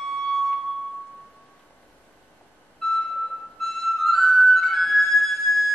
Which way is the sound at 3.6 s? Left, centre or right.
Centre.